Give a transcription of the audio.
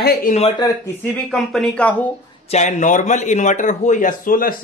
चाहे इन्वर्टर किसी भी कंपनी का हो, चाहे नॉर्मल इन्वर्टर हो या सोलर।